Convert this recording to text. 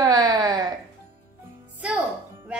So,